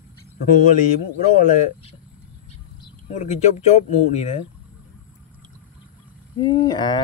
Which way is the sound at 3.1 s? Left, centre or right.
Left.